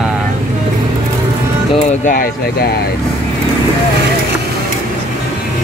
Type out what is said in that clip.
Tuh guys, ya guys.